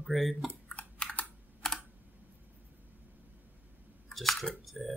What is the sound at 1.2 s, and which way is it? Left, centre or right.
Computer keyboard, left.